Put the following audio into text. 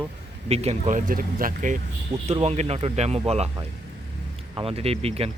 বিজ্ঞান কলেজ, যাকে উত্তরবঙ্গের নটরডেমও বলা হয়। আমাদের এই বিজ্ঞান।